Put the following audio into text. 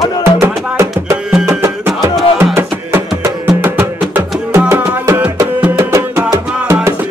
Aláìdé la máa ṣe. Tí Máyégún la máa ṣe.